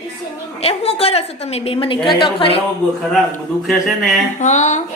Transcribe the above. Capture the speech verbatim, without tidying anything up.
એ શું કરો છો તમે બે, મને કહો તો ખરી. ખરાબ દુખે છે ને. હા.